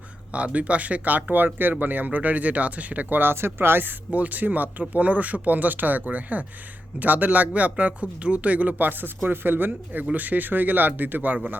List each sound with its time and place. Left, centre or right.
0.3 s speech: right
4.1 s speech: right